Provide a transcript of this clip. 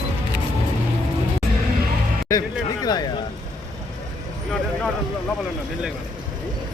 వెనక్కి రాయా.